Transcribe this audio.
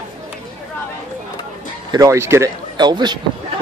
Could always get an Elvis.